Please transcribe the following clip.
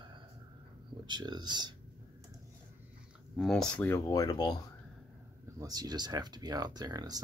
which is mostly avoidable unless you just have to be out there and it's